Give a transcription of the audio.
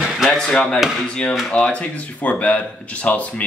Next, I got magnesium. I take this before bed. It just helps me.